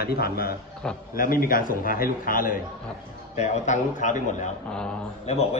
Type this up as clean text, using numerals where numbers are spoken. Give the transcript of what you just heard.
ที่ผ่านมา ครับ แล้วไม่มีการส่งพระให้ลูกค้าเลย ครับ แต่เอาตังค์ลูกค้าไปหมดแล้ว อ๋อ แล้วบอกว่า